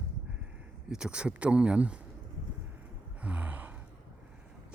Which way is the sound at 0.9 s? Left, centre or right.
Centre.